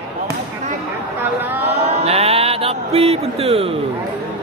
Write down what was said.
ណែ12ពិន្ទុ។